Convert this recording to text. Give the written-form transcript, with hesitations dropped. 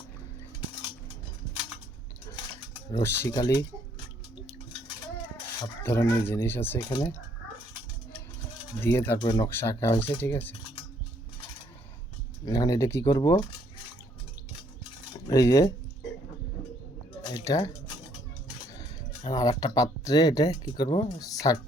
রশ্মিকালি, সব ধরনের জিনিস আছে এখানে দিয়ে তারপরে নকশা আঁকা হয়েছে, ঠিক আছে। এখন এটা কি করব, এই যে এটা আর একটা পাত্রে এটা কি করব, শাক।